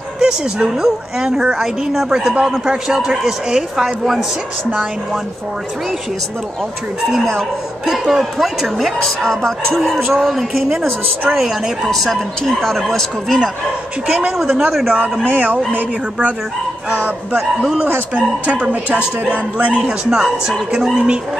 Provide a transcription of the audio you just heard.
This is Lulu, and her ID number at the Baldwin Park Shelter is A5169143. She is a little altered female pit bull pointer mix, about 2 years old, and came in as a stray on April 17th out of West Covina. She came in with another dog, a male, maybe her brother, but Lulu has been temperament tested and Lenny has not, so we can only meet